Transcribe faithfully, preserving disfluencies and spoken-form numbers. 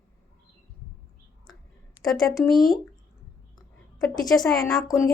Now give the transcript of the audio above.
तर त्यात मी पट्टीच्या साहाय्याने आखून.